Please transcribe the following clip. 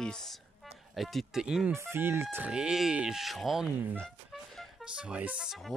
I did the infiltration. So I saw.